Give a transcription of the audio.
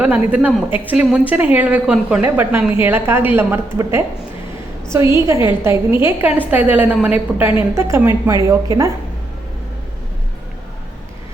ನಾನು ಇದನ್ನು ಆ್ಯಕ್ಚುಲಿ ಮುಂಚೆನೇ ಹೇಳಬೇಕು ಅಂದ್ಕೊಂಡೆ, ಬಟ್ ನಾನು ಹೇಳೋಕ್ಕಾಗಲಿಲ್ಲ, ಮರ್ತುಬಿಟ್ಟೆ. ಸೊ ಈಗ ಹೇಳ್ತಾ ಇದ್ದೀನಿ. ಹೇಗೆ ಕಾಣಿಸ್ತಾ ಇದ್ದಾಳೆ ನಮ್ಮ ಮನೆ ಪುಟಾಣಿ ಅಂತ ಕಮೆಂಟ್ ಮಾಡಿ, ಓಕೆನಾ?